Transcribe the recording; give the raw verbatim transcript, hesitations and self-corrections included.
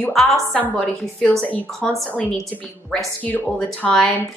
You are somebody who feels that you constantly need to be rescued all the time.